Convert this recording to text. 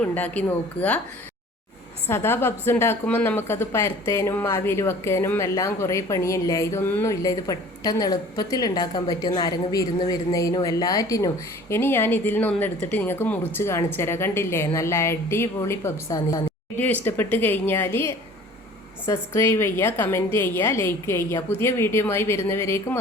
ഉണ്ടാക്കി നോക്കുക. സദാ പബ്സ് ഉണ്ടാക്കുമ്പോൾ നമുക്കത് പരത്തേനും ആവിയിൽ വെക്കാനും എല്ലാം കുറേ പണിയില്ലേ? ഇതൊന്നുമില്ല, ഇത് പെട്ടെന്ന് എളുപ്പത്തിൽ ഉണ്ടാക്കാൻ പറ്റുന്ന ആരെങ്കിലും വിരുന്ന് വരുന്നതിനും എല്ലാറ്റിനും. ഇനി ഞാൻ ഇതിൽ നിന്നൊന്നെടുത്തിട്ട് നിങ്ങൾക്ക് മുറിച്ച് കാണിച്ചു തരാം. കണ്ടില്ലേ, നല്ല അടിപൊളി പബ്സാണ്. വീഡിയോ ഇഷ്ടപ്പെട്ട് കഴിഞ്ഞാൽ സബ്സ്ക്രൈബ് ചെയ്യുക, കമൻറ്റ് ചെയ്യുക, ലൈക്ക് ചെയ്യുക. പുതിയ വീഡിയോയുമായി വരുന്നവരേക്കും.